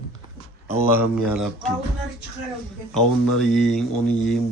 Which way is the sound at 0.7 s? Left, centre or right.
Centre.